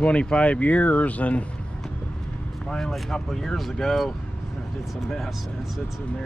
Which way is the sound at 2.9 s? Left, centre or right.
Centre.